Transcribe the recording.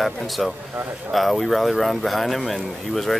Happen. So we rallied around behind him, and he was ready.